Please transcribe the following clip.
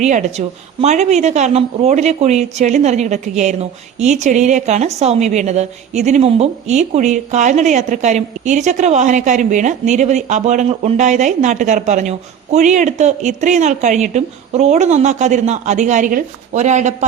അടച്ചു. മഴ പെയ്ത കാരണം റോഡിലെ കുഴിയിൽ ചെളി നിറഞ്ഞു കിടക്കുകയായിരുന്നു. ഈ ചെളിയിലേക്കാണ് സൗമ്യ വീണത്. ഇതിനു മുമ്പും ഈ കുഴിയിൽ കാൽനട യാത്രക്കാരും ഇരുചക്ര വാഹനക്കാരും വീണ് നിരവധി അപകടങ്ങൾ ഉണ്ടായതായി നാട്ടുകാർ പറഞ്ഞു. കുഴിയെടുത്ത് ഇത്രയും നാൾ കഴിഞ്ഞിട്ടും റോഡ് നന്നാക്കാതിരുന്ന അധികാരികൾ ഒരാളുടെ